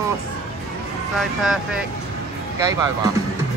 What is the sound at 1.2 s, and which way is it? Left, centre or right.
Speech, centre.